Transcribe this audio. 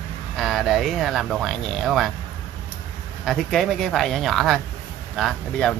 Để làm đồ họa nhẹ các bạn. Thiết kế mấy cái file nhỏ nhỏ thôi. Đó, bây giờ mình.